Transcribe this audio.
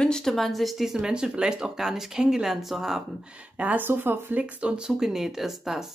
Wünschte man sich diesen Menschen vielleicht auch gar nicht kennengelernt zu haben. Ja, so verflixt und zugenäht ist das.